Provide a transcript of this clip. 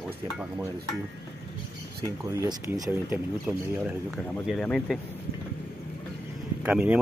Tiempo, hagamos ejercicio 5, 10, 15, 20 minutos, media hora de ejercicio que hagamos diariamente. Caminemos.